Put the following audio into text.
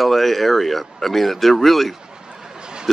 LA area. I mean, they're really.